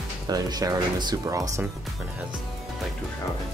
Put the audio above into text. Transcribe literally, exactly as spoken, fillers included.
That I just showered in is super awesome, and it has like two shower heads.